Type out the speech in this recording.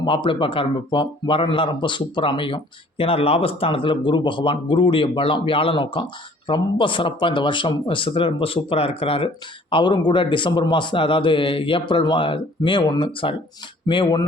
மாப்பிள்ளை பார்க்க ஆரம்பிப்போம். வரன்லாம் ரொம்ப சூப்பராக அமையும். ஏன்னா லாபஸ்தானத்தில் குரு பகவான், குருவுடைய பலம், வியாழ நோக்கம் ரொம்ப சிறப்பாக இந்த வருஷத்தில் ரொம்ப சூப்பராக இருக்கிறாரு. அவரும் கூட டிசம்பர் மாதம், அதாவது மே 1, சாரி மே 1.